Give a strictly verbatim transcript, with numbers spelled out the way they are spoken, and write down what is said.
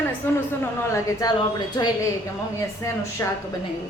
સૂનું સૂનું ન લાગે. ચાલો, આપણે જોઈ લઈએ કે મમ્મીએ શેનું શાક બનાવ્યું.